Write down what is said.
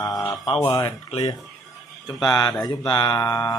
Power and Clear. Chúng ta để chúng ta.